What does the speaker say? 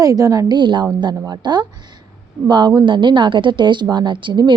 ఇదోనండి ఇలా ఉందన్నమాట. బాగుందండి, నాకైతే టేస్ట్ బాగా నచ్చింది. మీరు.